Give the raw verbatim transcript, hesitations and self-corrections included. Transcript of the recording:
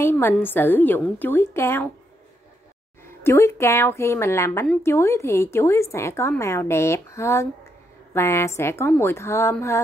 Mình sử dụng chuối cao. Chuối cao khi mình làm bánh chuối thì chuối sẽ có màu đẹp hơn và sẽ có mùi thơm hơn.